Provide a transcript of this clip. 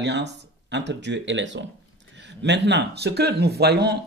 Alliance entre Dieu et les hommes. Maintenant, ce que nous voyons